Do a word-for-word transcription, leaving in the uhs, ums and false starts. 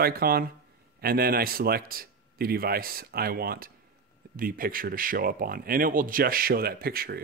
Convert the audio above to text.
Icon, and then I select the device I want the picture to show up on, and it will just show that picture.